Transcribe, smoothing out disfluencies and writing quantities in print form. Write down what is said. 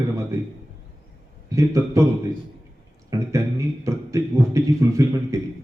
निर्माते हे तत्पर होते आणि त्यांनी प्रत्येक गोष्टीची फुलफिलमेंट केली.